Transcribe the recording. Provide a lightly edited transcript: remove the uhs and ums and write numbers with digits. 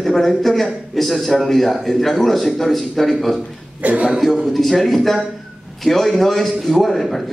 Para Victoria es esa unidad entre algunos sectores históricos del Partido Justicialista, que hoy no es igual al Partido.